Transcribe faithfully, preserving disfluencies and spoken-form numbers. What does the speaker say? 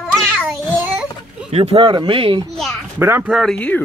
Proud of you. You're proud of me? Yeah. But I'm proud of you.